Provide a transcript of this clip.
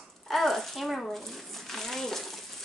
Oh, a camera lens. Nice.